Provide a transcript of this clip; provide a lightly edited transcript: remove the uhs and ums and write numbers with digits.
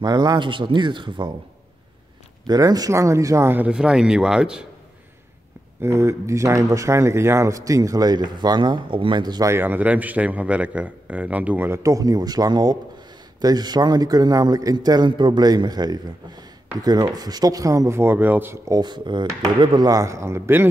Maar helaas was dat niet het geval. De remslangen die zagen er vrij nieuw uit. Die zijn waarschijnlijk een jaar of 10 geleden vervangen. Op het moment dat wij aan het remsysteem gaan werken, dan doen we er toch nieuwe slangen op. Deze slangen die kunnen namelijk intern problemen geven. Die kunnen verstopt gaan bijvoorbeeld, of de rubberlaag aan de